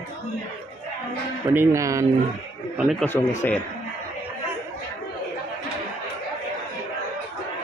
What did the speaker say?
วันนี้งาน วันนี้กระทรวงเกษตร